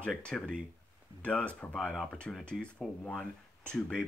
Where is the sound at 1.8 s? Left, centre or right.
Centre.